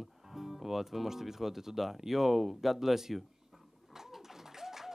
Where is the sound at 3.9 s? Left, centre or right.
Centre.